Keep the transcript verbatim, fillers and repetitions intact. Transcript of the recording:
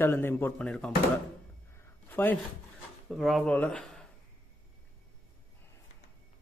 ரஷ்யாலேருந்து import பண்ணியிருக்கான் போல். Fine, problem இல்லை.